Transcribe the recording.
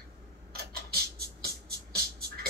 (no speech)